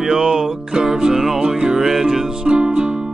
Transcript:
Your curves and all your edges.